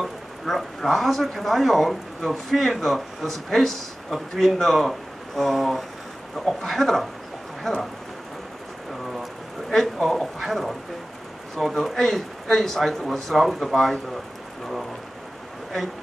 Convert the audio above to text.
Large cation filled the space between the octahedron, the eight octahedron. So the A site was surrounded by the eight.